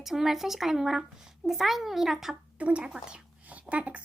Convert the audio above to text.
정말 순식간에 본 거라. 근데 사인이라 다 누군지 알 것 같아요. 일단.